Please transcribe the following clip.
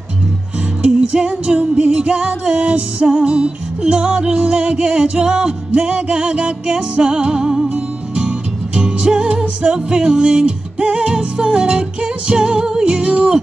이젠 준비가 됐어. 너를 내게 줘. 내가 갖겠어. Just a feeling, that's what I can show you.